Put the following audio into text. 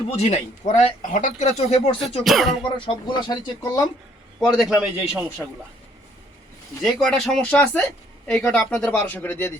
বুঝি নাই, পরে হঠাৎ করে চোখে পড়ছে, চোখে পড়ার পরে সবগুলো শাড়ি চেক করলাম, পরে দেখলাম এই যে এই সমস্যাগুলা, যে কয়টা সমস্যা আছে এই কয়টা আপনাদের 1200 করে দিয়ে দিচ্ছি।